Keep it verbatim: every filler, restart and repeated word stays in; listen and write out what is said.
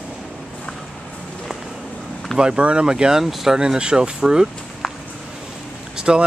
Viburnum again, starting to show fruit. Still